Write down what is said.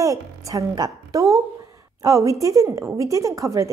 장갑도. Oh, we didn't cover.